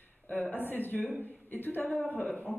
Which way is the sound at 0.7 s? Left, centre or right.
Left.